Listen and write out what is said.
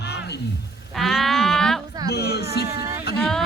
ครับ เบอร์ 10อดีต